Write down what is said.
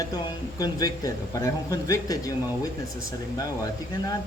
Itong convicted o parehong convicted yung mga witnesses halimbawa, tignan natin.